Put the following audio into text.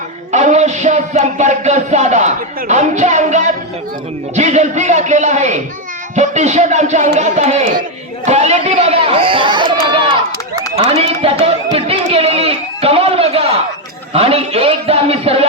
अवश्य संपर्क साधा. आमच्या अंगात जी जर्सी घातलेला आहे, जो टी शर्ट आमच्या अंगात आहे, क्वालिटी बघा, कापड बघा आणि त्याच्यावर फिटिंग केलेली कमाल बघा. आणि एकदा मी सर्व.